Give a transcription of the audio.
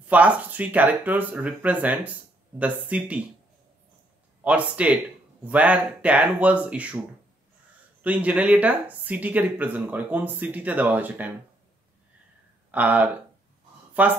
First three characters represents the city or state where TAN was issued. তো in generally এটা সিটিকে represent করে, কোন সিটিতে দেওয়া হয়েছে ট্যান। আর ফার্স্ট